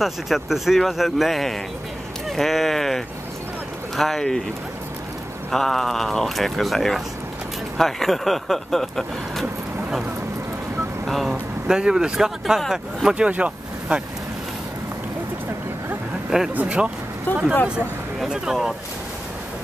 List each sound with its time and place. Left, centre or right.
0.0 s speech: centre
5.5 s speech: centre
11.1 s speech: centre
11.6 s speech: centre
13.1 s speech: centre
16.3 s speech: centre
17.3 s speech: left
18.3 s speech: centre